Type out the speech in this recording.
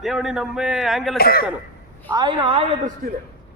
దేవుడిని నమ్మే యాంగిల్లో చెప్తాను. ఆయన ఆయన దృష్టిలో.